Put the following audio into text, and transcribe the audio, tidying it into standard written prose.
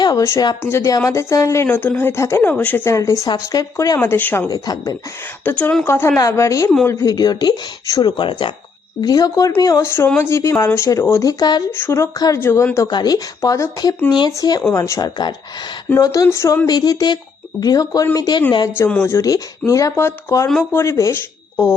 অবশ্যই আপনি যদি আমাদের চ্যানেলে নতুন হয়ে থাকেন, অবশ্যই চ্যানেলটি সাবস্ক্রাইব করে আমাদের সঙ্গে থাকবেন। তো চলুন, কথা না বাড়িয়ে মূল ভিডিওটি শুরু করা যাক। গৃহকর্মী ও শ্রমজীবী মানুষের অধিকার সুরক্ষার যুগান্তকারী পদক্ষেপ নিয়েছে ওমান সরকার। নতুন শ্রম বিধিতে গৃহকর্মীদের ন্যায্য মজুরি, নিরাপদ কর্মপরিবেশ ও